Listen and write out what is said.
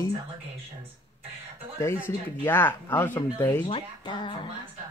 They sleep, yeah, awesome day. What the?